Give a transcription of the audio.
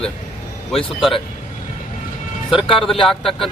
ವಹಿಸುತ್ತಾರೆ. ಸರ್ಕಾರದಲ್ಲಿ ಆಗ್ತಕ್ಕಂಥ.